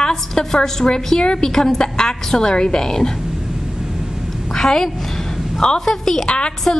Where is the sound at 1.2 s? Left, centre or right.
Left.